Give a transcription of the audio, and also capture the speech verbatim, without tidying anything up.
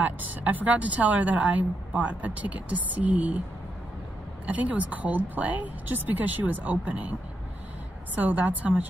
I forgot to tell her that I bought a ticket to see, I think it was Coldplay, just because she was opening. So that's how much.